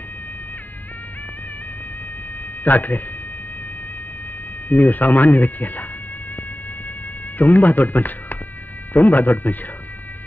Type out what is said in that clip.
ಡಾಕ್ಟ್ರೆ, ನೀವು ಸಾಮಾನ್ಯ ವ್ಯಕ್ತಿಯಲ್ಲ, ತುಂಬಾ ದೊಡ್ಡ ಮನುಷ್ಯರು, ತುಂಬಾ ದೊಡ್ಡ ಮನುಷ್ಯರು.